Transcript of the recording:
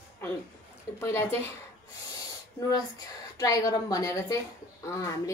पहिला चाहिँ noodles try गरौँ भनेर चाहिँ हामीले।